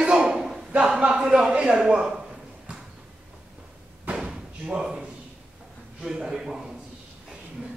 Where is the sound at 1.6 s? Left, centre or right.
Centre.